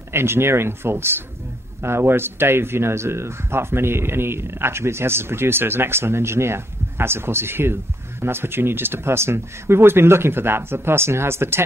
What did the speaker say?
engineering faults. Whereas Dave, you know, apart from any attributes he has as a producer, is an excellent engineer, as of course is Hugh. And that's what you need, just a person. We've always been looking for that, the person who has the